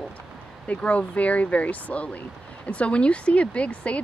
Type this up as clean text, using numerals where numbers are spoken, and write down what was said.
They grow very, very slowly. And so when you see a big sage